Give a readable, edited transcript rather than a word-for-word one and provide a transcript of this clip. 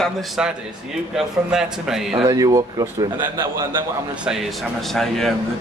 On this side is you go from there to me, and then you walk across to him. And then what I'm going to say is, I'm going to say the